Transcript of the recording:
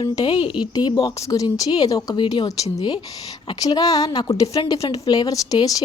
ఉంటే ఈ tea box గురించి ఏదో ఒక వీడియో వచ్చింది. యాక్చువల్గా నాకు different different flavours taste.